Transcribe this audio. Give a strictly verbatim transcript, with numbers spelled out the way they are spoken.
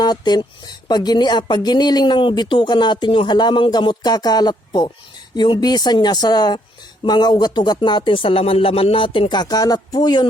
Natin, pag, gini, ah, pag giniling ng bituka natin yung halamang gamot, kakalat po yung bisa niya sa mga ugat-ugat natin, sa laman-laman natin, kakalat po yun.